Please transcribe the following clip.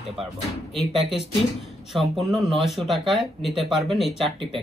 পারবো। এই প্যাকেজটি সম্পূর্ণ 900 টাকায় নিতে পারবেন এই চারটি প্যাকেজ।